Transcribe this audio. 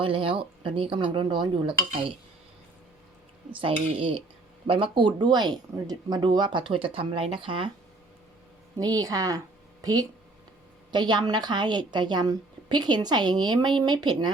แล้ว ตอนนี้กำลังร้อนๆอยู่แล้วก็ใส่ ใบมะกรูดด้วย มาดูว่าผาทวยจะทำอะไรนะคะ นี่ค่ะพริก จะยำนะคะจะยำพริกเห็นใส่อย่างนี้ไม่เผ็ดนะ